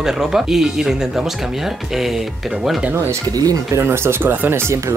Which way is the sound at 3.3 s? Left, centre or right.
Right.